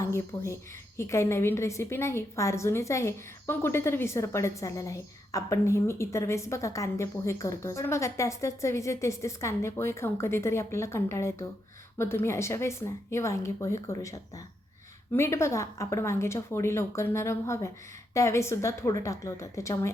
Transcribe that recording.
वांगे पोहे ही काही नवीन रेसिपी नाही, फार जुनीच आहे, पण कुठेतरी विसर पडत चाललेला आहे. आपण नेहमी इतर वेळेस बघा कांदे पोहे करतो, पण बघा त्याच त्याच चवीचे तेच तेच कांदे पोहे खाऊन कधीतरी आपल्याला कंटाळा येतो. मग तुम्ही अशा वेळेस ना हे वांगे पोहे करू शकता. मीठ बघा, आपण वांग्याच्या फोडी लवकर नरम व्हाव्या त्यावेळेसुद्धा थोडं टाकलं होतं, त्याच्यामुळे.